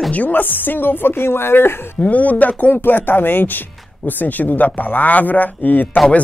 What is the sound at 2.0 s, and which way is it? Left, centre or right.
Speech, left.